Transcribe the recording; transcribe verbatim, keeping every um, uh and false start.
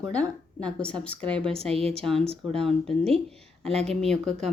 కూడా నాకు సబ్స్క్రైబర్స్ అయ్యే ఛాన్స్ కూడా ఉంటుంది. అలాగే మీ యొక్క.